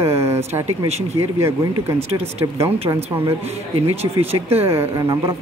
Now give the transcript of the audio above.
Static machine. Here we are going to consider a step down transformer in which if we check the number of